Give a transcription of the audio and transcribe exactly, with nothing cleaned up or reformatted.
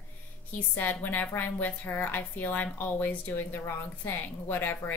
He said, "Whenever I'm with her, I feel I'm always doing the wrong thing, whatever